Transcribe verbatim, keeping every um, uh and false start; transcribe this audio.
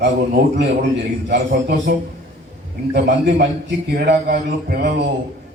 నాకు నోట్లో ఇవ్వడం జరిగింది. చాలా సంతోషం. ఇంతమంది మంచి క్రీడాకారులు పిల్లలు.